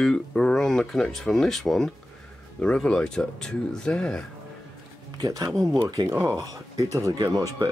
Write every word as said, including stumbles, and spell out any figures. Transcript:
Run the connector from this one, the Revelator, to there. Get that one working. Oh, it doesn't get much better.